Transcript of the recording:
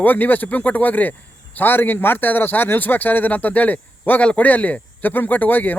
ಹೋಗಿ ನೀವೇ ಸುಪ್ರೀಂ ಕೋರ್ಟ್ಗೆ ಹೋಗ್ರಿ, ಸಾರ್ ಹಿಂಗೆ ಹಿಂಗೆ ಮಾಡ್ತಾ ಇದಾರೆ ಸಾರ್, ನಿಲ್ಸ್ಬೇಕು ಸರ್ ಇದನ್ನ ಅಂತಂದೇಳಿ ಹೋಗಿ ಅಲ್ಲಿ ಕೊಡಿ, ಅಲ್ಲಿ ಸುಪ್ರೀಂ ಕೋರ್ಟ್ಗೆ ಹೋಗಿ.